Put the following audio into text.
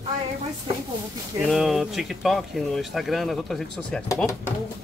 Ah, é, mas tem polvo pequeno. No TikTok, no Instagram, nas outras redes sociais, tá bom?